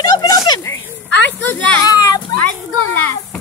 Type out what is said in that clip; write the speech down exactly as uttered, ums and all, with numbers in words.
Open, open. Ours goes last. Ours go last.